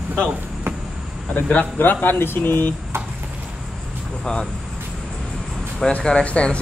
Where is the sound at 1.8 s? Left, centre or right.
Left.